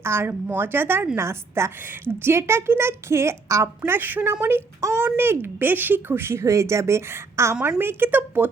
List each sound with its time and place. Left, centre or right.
0.0 s a woman's voice: right
4.8 s a woman's voice: right
5.1 s a woman's voice: right
7.8 s speech: right